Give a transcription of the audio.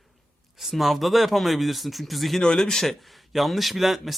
Sınavda da yapamayabilirsin. Çünkü zihin öyle bir şey. Yanlış bilen.